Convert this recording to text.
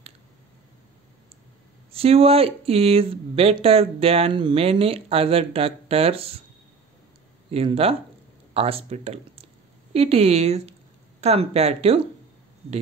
Shiva is better than many other doctors in the hospital. It is comparative.